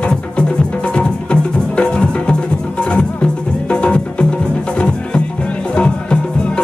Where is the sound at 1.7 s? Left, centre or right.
Left.